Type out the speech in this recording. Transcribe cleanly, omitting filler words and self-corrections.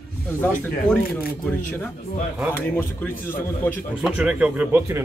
Zašto je originalno korišćena, ali vi možete koristiti za što god hoćete. U slučaju neke ogrebotine.